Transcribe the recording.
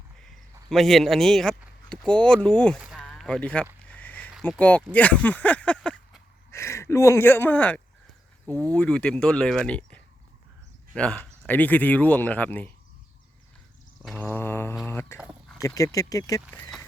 มาเห็นอันนี้ครับทุกคนดูสวัสดีครับ มะกอกเยอะมาก ร่วงเยอะมาก อุ้ยดูเต็มต้นเลยวันนี้ นะไอ้นี่คือที่ร่วงนะครับนี่ อ๋อ เก็บเก็บเก็บเก็บเก็บ